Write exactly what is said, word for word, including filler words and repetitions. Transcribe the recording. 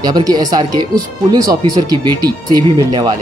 यहाँ पर कि एस आर के उस पुलिस ऑफिसर की बेटी से भी मिलने वाले।